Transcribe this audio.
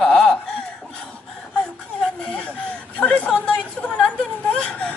아유, 큰일 났네. 별에서 온 너희 죽으면 안 되는데.